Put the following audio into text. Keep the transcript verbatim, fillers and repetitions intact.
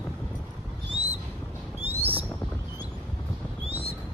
(no speech)